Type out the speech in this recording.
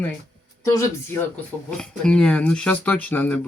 Ти вже б з'їла кусок, господи. Ні, ну зараз точно не буду.